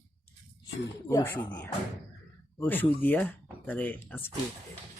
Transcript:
ঔষধিয়া ঔষধিয়া তারে আজকে।